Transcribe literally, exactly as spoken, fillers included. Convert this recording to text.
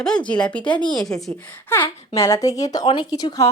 জিলাপিটা নিয়ে এসেছি। হ্যাঁ, মেলাতে গিয়ে তো অনেক কিছু খাওয়া।